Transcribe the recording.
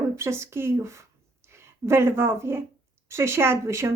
Przez Kijów. We Lwowie przesiadły się.